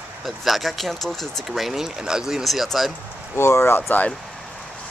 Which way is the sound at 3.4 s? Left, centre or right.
Left.